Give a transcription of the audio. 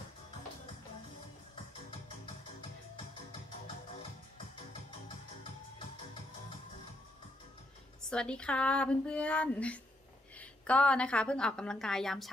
สวัสดีค่ะเพื่อนๆ ก็นะคะเพิ่งออกกำลังกายยามเช้า